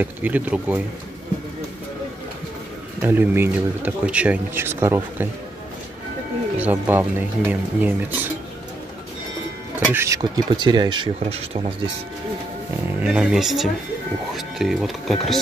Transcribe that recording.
Или другой. Алюминиевый вот такой чайничек с коровкой. Забавный немец. Крышечку вот не потеряешь ее. Хорошо, что она здесь на месте. Ух ты, вот какая красота.